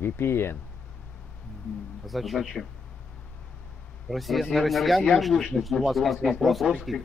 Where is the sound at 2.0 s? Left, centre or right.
Centre.